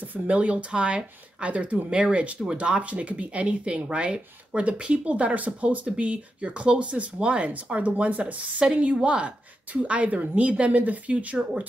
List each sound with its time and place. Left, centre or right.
0.0 s speech: right